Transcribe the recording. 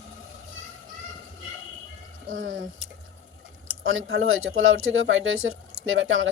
অনেক ভালো হয়েছে। পোলাওর থেকে ফ্রাইড রাইসের ফ্লেভারটা আমার।